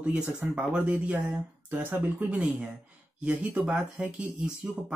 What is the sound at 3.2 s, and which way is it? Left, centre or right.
Speech, centre.